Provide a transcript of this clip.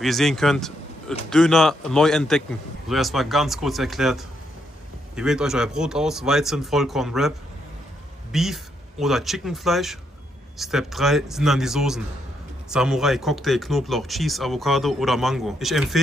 Wie ihr sehen könnt, Döner neu entdecken. So, erstmal ganz kurz erklärt. Ihr wählt euch euer Brot aus, Weizen, Vollkorn, Wrap, Beef oder Chickenfleisch. Step 3 sind dann die Soßen. Samurai, Cocktail, Knoblauch, Cheese, Avocado oder Mango. Ich empfehle